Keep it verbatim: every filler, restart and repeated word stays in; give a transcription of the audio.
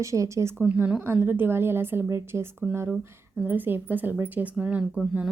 Share చేసుకుంటున్నాను. అందరూ దివాళీ ఎలా సెలబ్రేట్ చేసుకున్నారు, అందరూ సేఫ్గా సెలబ్రేట్ చేసుకున్నారని అనుకుంటున్నాను.